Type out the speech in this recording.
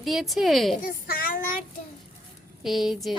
দিয়েছে। এই যে।